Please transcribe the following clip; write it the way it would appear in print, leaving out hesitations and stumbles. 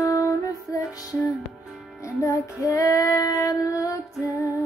Own reflection, and I can't look down.